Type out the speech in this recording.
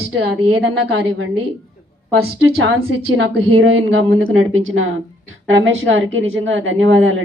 అది ఏదన్నా కానివ్వండి, ఫస్ట్ ఛాన్స్ ఇచ్చి నాకు హీరోయిన్గా ముందుకు నడిపించిన రమేష్ గారికి నిజంగా ధన్యవాదాలు.